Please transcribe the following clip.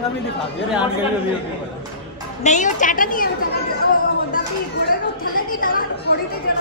भी दिखा दिया, रेहान का भी अभी अभी। नहीं, वो चाटा नहीं है बेचारा, वो होंदा कि थोड़े ना थल्ले नहीं तारा थोड़ी ते।